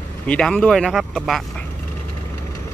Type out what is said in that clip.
มีดัมด้วยนะครับกระบะ